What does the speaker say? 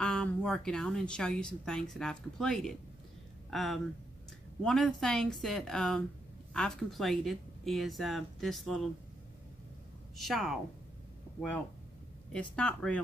I'm working on and show you some things that I've completed. One of the things that I've completed is this little shawl. Well, it's not really.